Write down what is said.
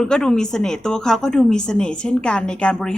ก็ดูมีเสน่ห์ตัวเขาก็ดูมีเสน่ห์เช่นกันในการบริ